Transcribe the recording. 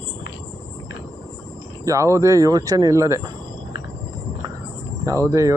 ಯಾವುದೇ ಯೋಚನೆ ಇಲ್ಲದೆ, ಯಾವುದೇ.